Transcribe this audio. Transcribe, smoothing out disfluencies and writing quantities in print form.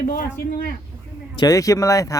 โบชิ้นนึงอ่ะ เฉียวจะชิมอะไรถาม